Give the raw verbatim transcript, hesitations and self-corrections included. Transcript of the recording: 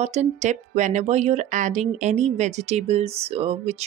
Important tip: whenever you're adding any vegetables uh, which